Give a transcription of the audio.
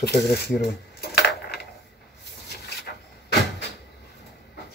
Фотографировать.